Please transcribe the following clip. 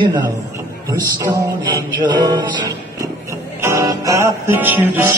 You know, we're stone angels, the path that you.